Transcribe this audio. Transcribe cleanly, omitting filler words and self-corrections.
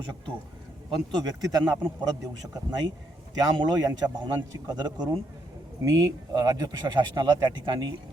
शकतो, पण तो व्यक्ती त्यांना आपण परत देऊ शकत नाही. त्यामुळं यांच्या भावनांची कदर करून मी राज्य शासनाला त्या ठिकाणी.